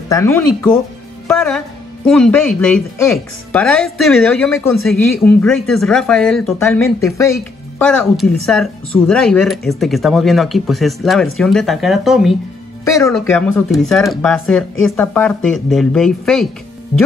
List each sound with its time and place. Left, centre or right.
0.1 s speech: centre
8.0 s speech: centre
12.8 s speech: centre